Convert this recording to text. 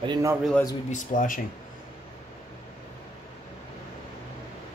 I did not realize we'd be splashing.